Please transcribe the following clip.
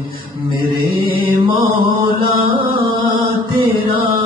मेरे मौला तेरा।